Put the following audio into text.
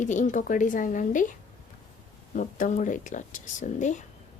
ఇది ఇంకొక డిజైన్ అండి. మొత్తం కూడా ఇట్లా వచ్చేస్తుంది.